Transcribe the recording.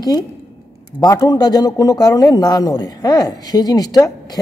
কি বাটনটা যেন কোনো কারণে না নড়ে, হ্যাঁ, সেই জিনিসটা।